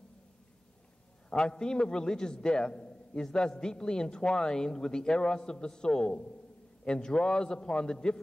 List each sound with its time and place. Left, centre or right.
1.3 s a man's voice: centre
6.8 s a sound: left
7.2 s a man's voice: left